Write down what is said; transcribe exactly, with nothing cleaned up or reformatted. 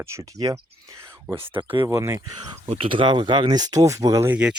Чуть є. Ось такі вони. От тут гар- гарний стовбур, але є.